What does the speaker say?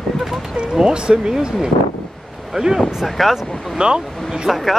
Nossa, é mesmo? Ali, ó. Sarcasmo? Não? Sarcasmo?